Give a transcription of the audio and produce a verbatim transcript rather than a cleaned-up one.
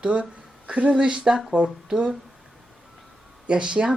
Kırılışta korktu. Yaşayamadı.